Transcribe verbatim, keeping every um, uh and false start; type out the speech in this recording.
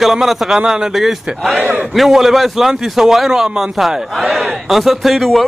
Mana taqaanaana dhegaysta. Nin waliba islaantiisa waa inuu ammaantaaye, ansataydu waa.